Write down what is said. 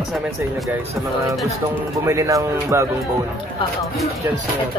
Sa amin sa inyo guys, sa mga gustong bumili ng bagong phone. Oo. Chance na.